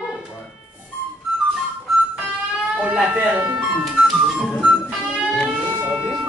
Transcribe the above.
On l'appelle. Ça va bien?